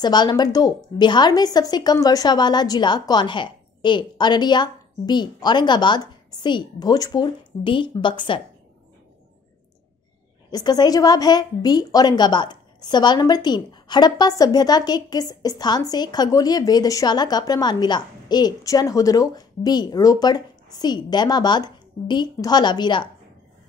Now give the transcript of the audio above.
सवाल नंबर 2, बिहार में सबसे कम वर्षा वाला जिला कौन है? A Araria, B Aurangabad, C Bhojpur, D Buxar. इसका सही जवाब है बी औरंगाबाद। सवाल नंबर 3, हड़प्पा सभ्यता के किस स्थान से खगोलीय वेधशाला का प्रमाण मिला? A Chanhudaro, B Ropar, C Daimabad, D Dholavira.